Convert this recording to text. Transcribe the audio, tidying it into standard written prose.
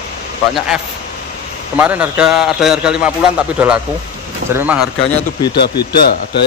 Banyak F. Kemarin ada harga 50-an tapi udah laku. Jadi memang harganya itu beda-beda. Ada